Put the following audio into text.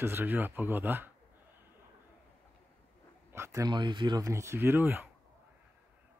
Się zrobiła pogoda. A te moje wirowniki wirują.